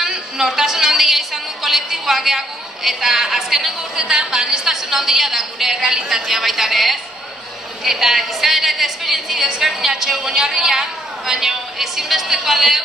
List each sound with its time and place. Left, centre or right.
0.0 s a woman's voice: centre